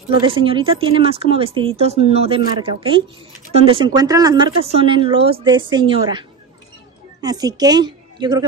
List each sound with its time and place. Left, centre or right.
0.1 s a woman's voice: centre